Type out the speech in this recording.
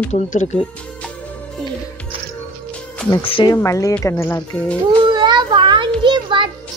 துளுத்துருக்கு. Next மல்லிகை கண்ணெல்லாம் இருக்குது. பூவை வாங்கி.